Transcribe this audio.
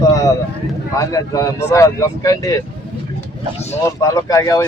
ಮಾನ್ಯ ಮೊದಲ ಜಮಖಂಡಿ 3 ತಾಲೂಕು ಆಗ್ಯಾವ.